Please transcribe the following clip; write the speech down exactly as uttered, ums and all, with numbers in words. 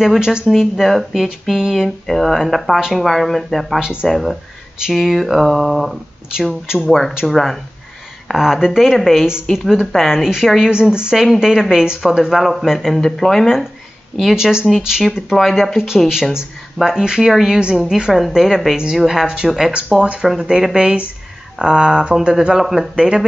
They will just need the P H P uh, and Apache environment, the Apache server, to, uh, to, to work, to run. Uh, the database, it will depend. If you are using the same database for development and deployment, you just need to deploy the applications. But if you are using different databases, you have to export from the database, uh, from the development database.